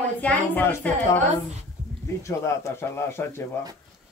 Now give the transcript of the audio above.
Mulți ani, să fiți sănătos! Niciodată așa, la așa ceva.